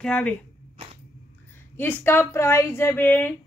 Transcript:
है वे। इसका प्राइस है वे।